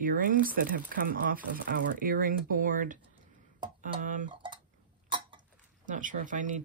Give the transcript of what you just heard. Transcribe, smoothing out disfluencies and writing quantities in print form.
Earrings that have come off of our earring board. Not sure if I need